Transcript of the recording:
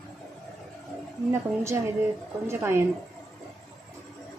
இன்னும் கொஞ்சம் இது கொஞ்சம் காயணும்.